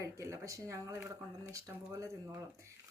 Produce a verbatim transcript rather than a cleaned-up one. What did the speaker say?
കഴിക്കില്ല. പക്ഷെ ഞങ്ങളിവിടെ കൊണ്ടുവന്ന് ഇഷ്ടം പോലെ തിന്നോളും.